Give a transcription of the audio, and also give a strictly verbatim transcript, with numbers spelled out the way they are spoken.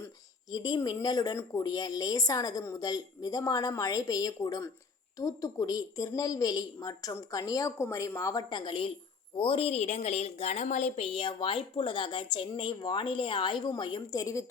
இடி மின்னலுடன் கூடிய லேசானது முதல் மிதமான மழை பெய்யக்கூடும். தூத்துக்குடி, திருநெல்வேலி மற்றும் கன்னியாகுமரி மாவட்டங்களில் ஓரிரு இடங்களில் கனமழை பெய்ய வாய்ப்புள்ளதாக சென்னை வானிலை ஆய்வு மையம் தெரிவித்துள்ளது.